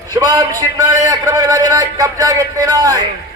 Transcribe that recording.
शुभम शिदनाळे आक्रमक झालेला आहे, कब्जा घेतलेला आहे.